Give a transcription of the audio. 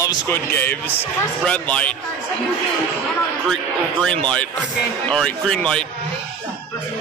Love Squid Games. Red light. Green light. Alright, green light.